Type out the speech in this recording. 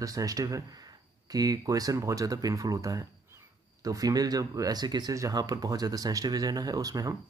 Sensitive है कि question बहुत ज़्यादा पेनफुल होता है। तो फीमेल जब ऐसे केसेस जहाँ पर बहुत ज़्यादा सेंसिटिव वेजाइना है उसमें हम।